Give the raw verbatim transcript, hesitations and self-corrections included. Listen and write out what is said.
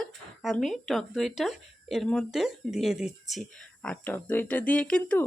আমি টক দইটা এর মধ্যে দিয়ে দিচ্ছি। আর টক দইটা দিয়ে কিন্তু।